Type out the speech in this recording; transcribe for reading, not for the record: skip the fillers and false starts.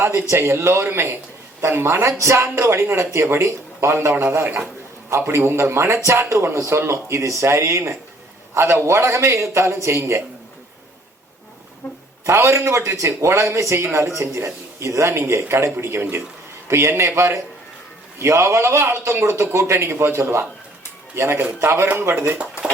சாதிச்ச எல்லோருமே தன் மனச்சான்று வழி நடத்தியபடி வாழ்ந்தவனா தான் இருக்கான். அப்படி உங்கள் மனச்சான்று ஒண்ணு சொல்லும், இது சரின்னு, அதை உலகமே எதிர்த்தாலும் செய்யுங்க. தவறுன்னு பட்டுருச்சு, உலகமே செய்யினாலும் செஞ்சிடாதீங்க. இதுதான் நீங்க கடைபிடிக்க வேண்டியது. இப்ப என்னை பாரு, எவ்வளவோ அழுத்தம் கொடுத்து கூட்டணிக்கு போக சொல்லுவான், எனக்கு அது தவறுன்னு படுது.